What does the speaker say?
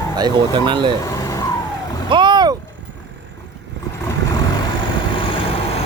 สายโหดทั้งนั้นเลย โอ้